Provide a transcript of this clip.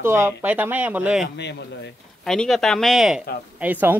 ตัวไปตามแม่หมดเลย ตามแม่หมดเลย ไอ้นี่ก็ตามแม่ ครับ ไอ้สอง